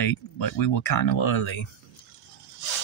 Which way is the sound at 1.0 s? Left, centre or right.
Left.